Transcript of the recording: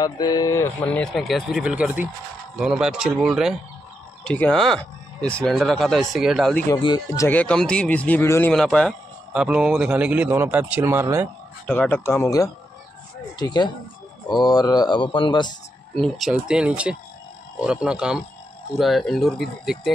बाद मैंने इसमें गैस भी रिफिल कर दी, दोनों पाइप चिल बोल रहे हैं, ठीक है। हाँ, ये सिलेंडर रखा था, इससे गैस डाल दी क्योंकि जगह कम थी इसलिए वीडियो नहीं बना पाया आप लोगों को दिखाने के लिए। दोनों पाइप चिल मार रहे हैं, टकाटक काम हो गया, ठीक है। और अब अपन बस चलते हैं नीचे और अपना काम पूरा इंडोर भी देखते हैं।